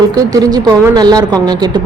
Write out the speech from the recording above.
உங்களுக்கு திரிஞ்சு போகாமல் நல்லா இருக்குங்க, கெட்டு.